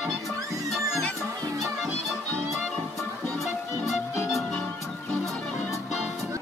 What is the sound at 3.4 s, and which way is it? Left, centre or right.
Music, centre.